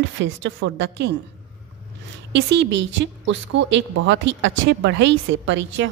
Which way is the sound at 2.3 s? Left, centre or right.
Right.